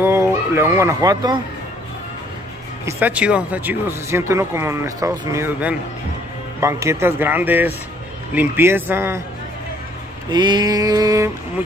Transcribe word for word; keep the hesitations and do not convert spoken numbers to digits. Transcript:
León, Guanajuato. Y está chido, está chido, se siente uno como en Estados Unidos, ven. Banquetas grandes, limpieza y mucho.